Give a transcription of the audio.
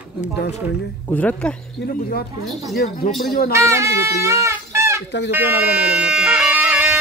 Dance करेंगे। गुजरात का? ये लोग गुजरात के हैं। ये झोपड़ी जो है नागालैंड की झोपड़ी है, इस तरह की झोपड़ी नागालैंड वाले बनाते हैं।